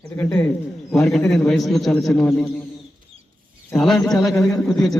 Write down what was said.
ఎందుకంటే వారికంటే నేను వయసులో చాలా చిన్నవాడిని. చాలా అంటే చాలా కాదు కానీ కొద్దిగా.